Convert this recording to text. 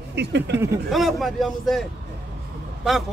Kama kumadia mzee. Pako.